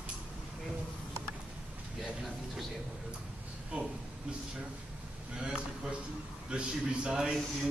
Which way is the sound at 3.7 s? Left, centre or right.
Right.